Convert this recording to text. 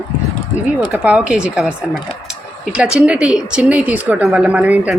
ఇవి ఒక పావు కేజీ కవర్స్ అనమాట. ఇట్లా చిన్నవి తీసుకోవటం వల్ల మనం ఏంటంటే.